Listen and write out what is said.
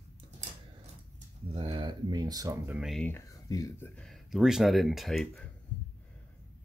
That means something to me. The reason I didn't tape